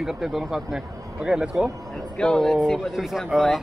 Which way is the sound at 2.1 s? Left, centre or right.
Centre.